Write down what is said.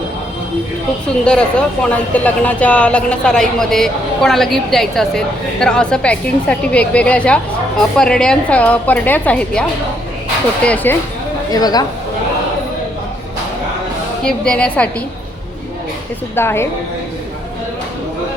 खूप सुंदर असं कोणाला इथे लग्नाच्या लग्नसराईमध्ये कोणाला गिफ्ट द्यायचं असेल तर असं पॅकिंगसाठी वेगवेगळ्या अशा परड्याच आहेत या छोटे असे. हे बघा, गिफ्ट देण्यासाठी हे सुद्धा आहे.